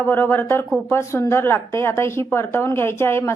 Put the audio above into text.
बरोबर तर खूपच सुंदर लागते. आता ही परतवून घ्यायची आहे.